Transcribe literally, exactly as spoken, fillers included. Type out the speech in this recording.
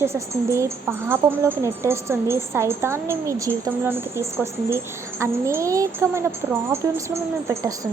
చేసేస్తుంది, పాపంలోకి నెట్టేస్తుంది, సైతాన్ని మీ జీవితంలోనికి తీసుకొస్తుంది, అనేకమైన ప్రాబ్లమ్స్లో మిమ్మల్ని పెట్టేస్తుంది.